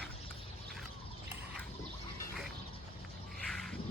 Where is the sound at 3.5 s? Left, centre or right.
Centre.